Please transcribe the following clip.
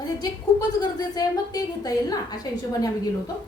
म्हणजे जे खूपच गरजेचं आहे मग ते घेता येईल ना, अशा हिशोबाने आम्ही गेलो होतो.